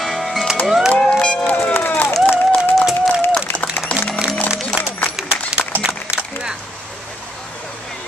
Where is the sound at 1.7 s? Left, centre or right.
Left.